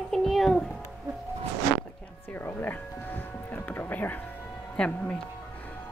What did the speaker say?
Can you? I can't see her over there. Gotta put her over here. Him, I mean.